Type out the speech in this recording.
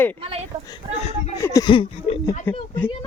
मला येतं. लवकर ये.